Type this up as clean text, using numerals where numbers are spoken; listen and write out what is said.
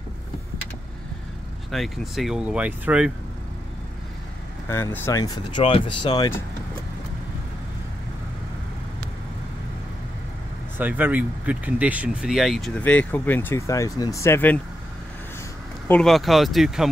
So now you can see all the way through, and the same for the driver's side. So very good condition for the age of the vehicle, being 2007. All of our cars do come